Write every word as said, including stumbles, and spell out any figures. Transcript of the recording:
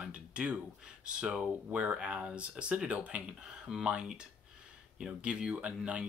To do. So whereas a Citadel paint might, you know, give you a nice